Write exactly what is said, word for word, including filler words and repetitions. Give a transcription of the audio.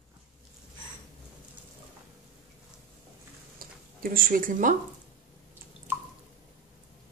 نديرو شوية الماء.